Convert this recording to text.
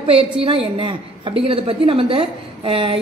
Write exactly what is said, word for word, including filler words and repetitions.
இடப்பெயர்ச்சினா என்ன அப்படிங்கிறத பற்றி நம்ம இந்த.